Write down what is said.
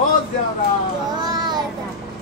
बहुत ज्यादा।